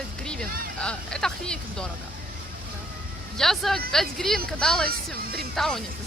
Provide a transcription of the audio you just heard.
Гривен. Это охренеть как дорого. Я за 5 гривен каталась в Дримтауне. Ты